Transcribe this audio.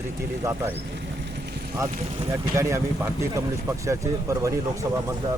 केली जात आहे. आज या ठिकाणी आम्ही भारतीय कम्युनिस्ट पक्षाचे परभणी लोकसभा मतदार.